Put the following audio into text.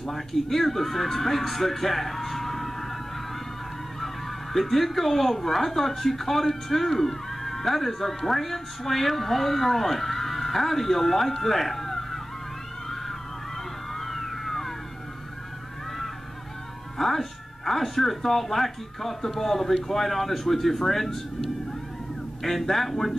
Lackey near the fence makes the catch. It did go over. I thought she caught it too. That is a grand slam home run. How do you like that? I sure thought Lackey caught the ball, to be quite honest with you, friends. And that one